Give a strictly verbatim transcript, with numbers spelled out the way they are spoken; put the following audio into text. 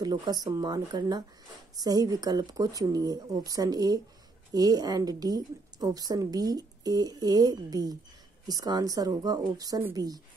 स्थलों का सम्मान करना। सही विकल्प को चुनिए। Option A A and D, option B A A B. इसका आंसर होगा ऑप्शन बी।